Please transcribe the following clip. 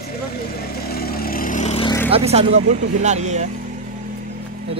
अभी सानू का बुलटू खिला रही है।